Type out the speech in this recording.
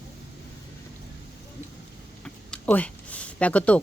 โอ้ย ไปเอากระตุก